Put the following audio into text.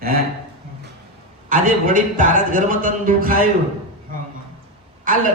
હે, આજે વળીને તારા જ ઘરમાં તને દુઃખ આવ્યું. હા માં. આ.